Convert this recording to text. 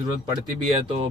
ज़रूरत पड़ती भी है तो।